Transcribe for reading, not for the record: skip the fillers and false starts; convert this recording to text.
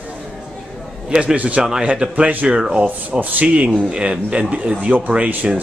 Yes, Mr. Chan, I had the pleasure of seeing the operations.